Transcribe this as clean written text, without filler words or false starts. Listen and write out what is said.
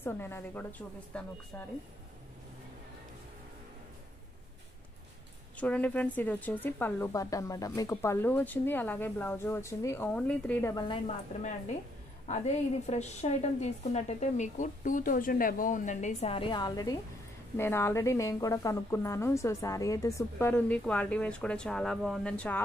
So నేను అది కూడా చూపిస్తాను ఒకసారి. చూడండి ఫ్రెండ్స్, ఇది వచ్చేసి పళ్ళు పార్ట్ అనమాట. మీకు పళ్ళు వచ్చింది, అలాగే బ్లౌజ్ వచ్చింది. ఓన్లీ 399 మాత్రమే అండి. అదే ఇది ఫ్రెష్ ఐటమ్ తీసుకున్నట్టయితే మీకు 2000 అబోవ్ ఉందండి శారీ. ఆల్రెడీ నేను కూడా కనుక్కున్నాను. సో శారీ అయితే సూపర్ ఉంది, క్వాలిటీ వైజ్ కూడా చాలా బాగుందని చాలా.